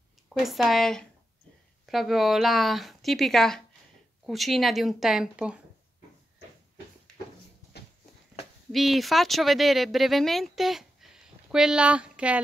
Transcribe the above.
Questa è proprio la tipica cucina di un tempo. Vi faccio vedere brevemente quella che è.